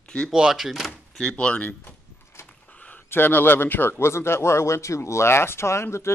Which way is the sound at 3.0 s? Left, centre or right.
Left.